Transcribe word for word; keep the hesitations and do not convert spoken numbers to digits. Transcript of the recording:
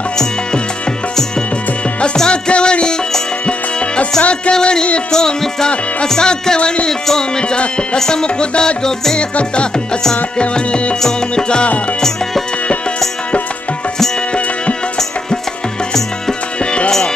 असांखे वणी असांखे वणी थो मिठा, असांखे वणी थो मिठा, कसम खुदा जो बेखता असांखे वणी थो मिठा।